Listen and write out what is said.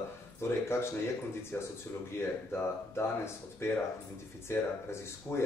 Torej, kakšna je kondicija sociologije, da danes odpira, identificira, raziskuje.